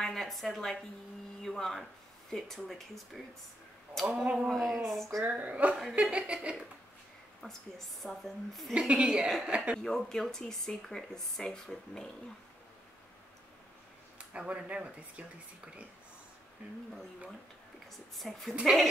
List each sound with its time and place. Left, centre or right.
0.0 s speech: centre
4.0 s a woman's voice: centre
4.5 s speech: centre
5.2 s speech: right
7.4 s a woman's voice: left
8.0 s speech: centre
8.7 s a woman's voice: centre
9.8 s speech: centre
14.3 s speech: centre
18.1 s speech: centre